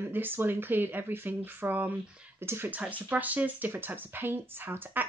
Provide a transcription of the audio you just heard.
This will include everything from the different types of brushes, different types of paints, how to